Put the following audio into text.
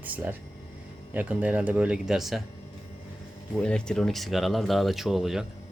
Yakında herhalde böyle giderse bu elektronik sigaralar daha da çoğalacak.